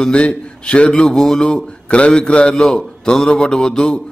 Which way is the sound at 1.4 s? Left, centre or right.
Left.